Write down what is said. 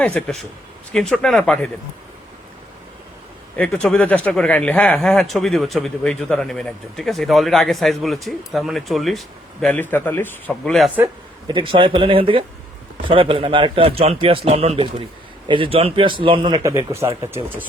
Nice একটা শু। Screenshot নেন আর পাঠিয়ে দেন। একটু ছবি দেওয়ার চেষ্টা করে কাইন্ডলি। হ্যাঁ হ্যাঁ হ্যাঁ, ছবি দেবো, ছবি দেবো। এই জুতাটা নেবেন একজন, ঠিক আছে? এটা অলরেডি আগে সাইজ বলেছি, তার মানে 40, 42, 43 সবগুলোই আছে। এটাকে সরাই ফেলেন, এখান থেকে সরাই ফেলেন। আমি আরেকটা জন পিয়ার্স লন্ডন বের করি। এই যে জন পিয়ার্স লন্ডন একটা বের করছে, আরেকটা চেলসি।